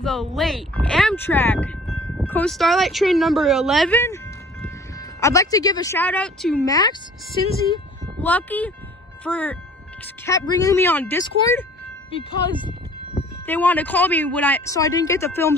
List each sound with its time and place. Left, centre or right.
0.0 s a woman's voice: centre
8.2 s a woman's voice: centre